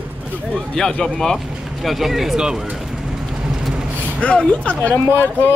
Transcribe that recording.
Y'all drop them off. Y'all drop them in the. Oh, you talking about them boy cool.